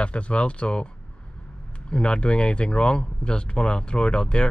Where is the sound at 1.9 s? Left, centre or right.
Left.